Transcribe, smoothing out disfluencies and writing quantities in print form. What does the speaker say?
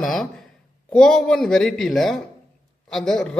ஆனால் கோவன் வெரைட்டியில் அந்த